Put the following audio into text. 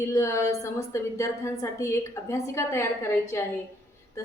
समस्त विद्यार्थ्यांसाठी एक अभ्यासिका तयार करायची आहे.